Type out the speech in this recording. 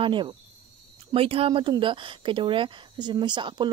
ꯃꯩ ꯊꯥꯔ ꯃꯇꯨꯡꯗ ꯀꯩꯗꯧꯔꯦ? ꯍꯧꯖꯤꯛ ꯃꯩ ꯆꯥꯛꯄ꯫